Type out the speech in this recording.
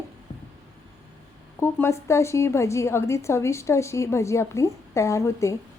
खूप मस्त अशी भजी, अगदी चविष्ट अशी भजी आपली तयार होते.